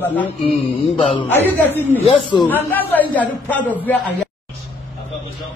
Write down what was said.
Mba. Are you getting me? Yes, o. And that's why you are proud of where I am.